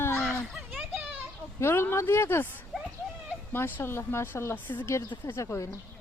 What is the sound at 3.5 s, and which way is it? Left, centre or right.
Speech, left.